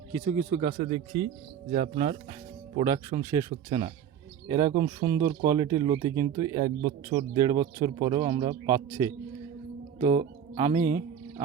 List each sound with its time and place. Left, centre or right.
0.1 s speech: centre